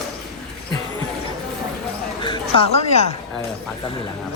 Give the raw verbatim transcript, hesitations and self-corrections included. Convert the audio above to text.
ฝากแล้วเนี่ย เออฝากก็มีแหละครับ